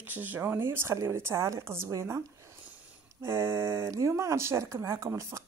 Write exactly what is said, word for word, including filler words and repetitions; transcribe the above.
تشجعوني وتخليوا لي تعاليق زوينة. آه اليوم غنشارك معكم الفقاص.